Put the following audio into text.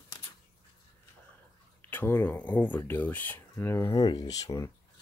Total Overdose. Never heard of this one.